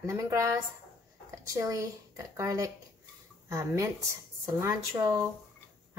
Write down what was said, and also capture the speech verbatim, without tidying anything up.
Lemongrass, got chili, got garlic, uh, mint, cilantro.